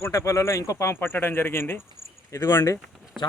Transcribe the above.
కుంటపల్లిలో ఇంకో పాము పట్టడం జరిగింది. ఇదిగోండి.